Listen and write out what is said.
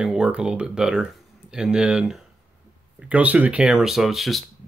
Will work a little bit better. And then it goes through the camera, so it's just